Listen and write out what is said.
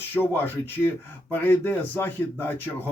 Що важить, чи перейде Захід на черговий